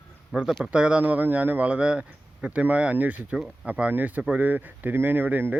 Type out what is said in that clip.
ഇവിടുത്തെ പ്രത്യേകത എന്ന് പറഞ്ഞാൽ ഞാൻ വളരെ കൃത്യമായി അന്വേഷിച്ചു. അപ്പോൾ അന്വേഷിച്ചപ്പോൾ ഒരു തിരുമേനി ഇവിടെ ഉണ്ട്.